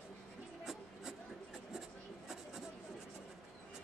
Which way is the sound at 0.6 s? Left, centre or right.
Centre.